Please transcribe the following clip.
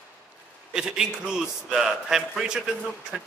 It includes the temperature